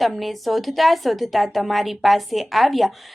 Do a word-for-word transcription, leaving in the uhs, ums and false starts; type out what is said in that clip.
તમને શોધતા શોધતા તમારી પાસે આવ્યા.